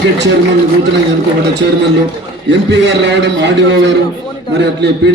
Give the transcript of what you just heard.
Chairman నూతనంగా ఎన్నుకోబడ్డ చైర్మన్లు, MP గారు రావడం, ఆర్డీఓ గారు, మరి అట్లే.